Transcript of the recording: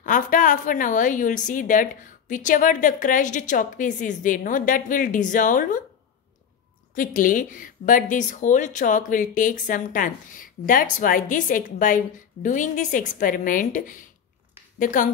After half an hour, you will see that whichever the crushed chalk piece is there, no, that will dissolve quickly, but this whole chalk will take some time. That's why by doing this experiment, the